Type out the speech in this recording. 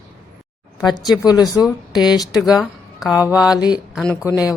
పచ్చి పులుసు టేస్ట్గా కావాలి అనుకునే.